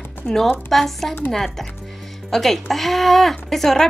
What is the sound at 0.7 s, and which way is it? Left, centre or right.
Speech, centre.